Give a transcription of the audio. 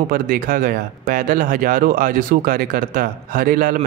पर देखा गया। पैदल हजारों आजसू कार्यकर्ता हरेलाल।